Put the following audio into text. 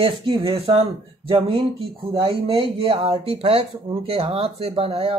Excavation, जमीन की खुदाई में ये आर्टिफैक्ट्स उनके हाथ से बनाया।